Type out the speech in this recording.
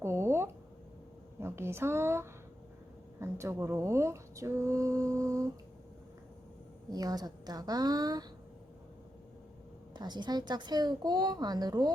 여기서 안쪽으로 쭉 이어졌다가 다시 살짝 세우고 안으로.